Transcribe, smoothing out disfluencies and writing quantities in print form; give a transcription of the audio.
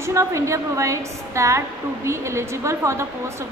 Of India provides that to be eligible for the post of